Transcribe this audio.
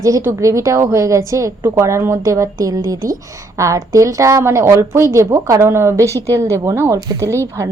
যেহেতু গ্রেভিটাও হয়ে গেছে, একটু কড়ার মধ্যে এবার তেল দিয়ে দিই। আর তেলটা মানে অল্পই দেবো, কারণ বেশি তেল দেবো না, অল্প তেলেই।